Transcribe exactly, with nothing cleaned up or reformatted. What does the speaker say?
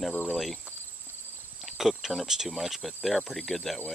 Never really cooked turnips too much, but they are pretty good that way.